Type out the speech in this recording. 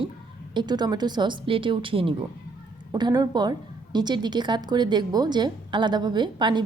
একটু tomato sauce প্লেটে উঠিয়ে নিব। উঠানোর পর নিচের দিকে কাত করে দেখব যে আলাদাভাবে পানি।